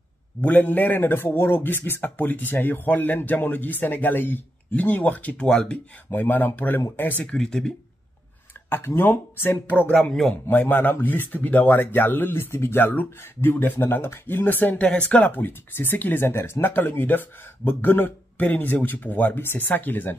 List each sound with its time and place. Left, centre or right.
0.4 s a man's voice: left
5.5 s speech: centre
6.1 s a man's voice: left
7.2 s speech: centre
8.6 s a man's voice: left